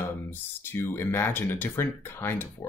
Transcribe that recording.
To imagine a different kind of world.